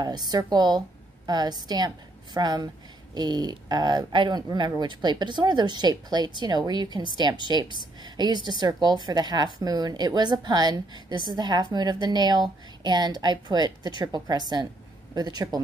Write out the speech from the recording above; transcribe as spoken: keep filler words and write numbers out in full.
Circle uh, stamp from a, uh, I don't remember which plate, but it's one of those shape plates, you know, where you can stamp shapes. I used a circle for the half moon. It was a pun. This is the half moon of the nail, and I put the triple crescent, or the triple